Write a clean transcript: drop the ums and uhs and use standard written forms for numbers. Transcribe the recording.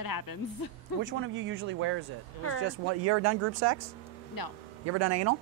It happens. Which one of you usually wears it? It was just what, you ever done group sex? No. You ever done anal?